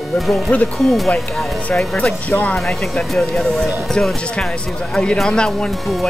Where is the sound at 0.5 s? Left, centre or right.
Left.